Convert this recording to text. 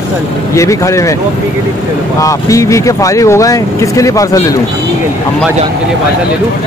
ये भी खड़े हुए हैं। हाँ, पी वी के फारिग हो गए। किसके लिए पार्सल ले लूँ? अम्मा जान के लिए पार्सल ले लूँ।